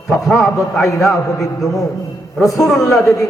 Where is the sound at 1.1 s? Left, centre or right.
Left.